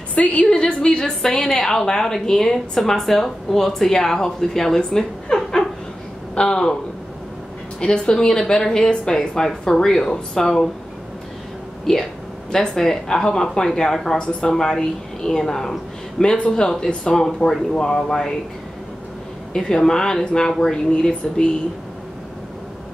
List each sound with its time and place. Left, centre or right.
0.1 s a woman's voice: left
0.5 s a woman's voice: centre
8.0 s a woman's voice: centre
11.8 s a woman's voice: centre
19.5 s a woman's voice: centre